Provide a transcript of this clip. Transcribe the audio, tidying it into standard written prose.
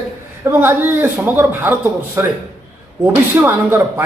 ଏବଂ ଆଜି ସମଗ୍ର ଭାରତବର୍ଷରେ ଓବିସି ମାନଙ୍କର ପାଇଁ।